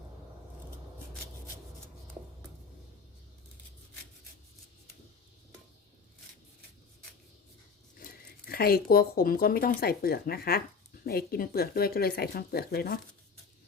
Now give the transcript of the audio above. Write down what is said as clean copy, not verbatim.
ใครกลัวขมก็ไม่ต้องใส่เปลือกนะคะไม่กินเปลือกด้วยก็เลยใส่ทั้งเปลือกเลยเนาะ